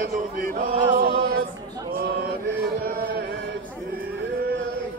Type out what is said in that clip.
Luminați,